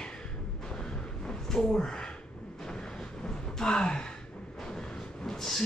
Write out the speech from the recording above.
4, 5, 6.